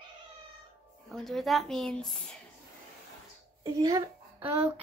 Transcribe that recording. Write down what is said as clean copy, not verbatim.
I wonder what that means. If you have, okay.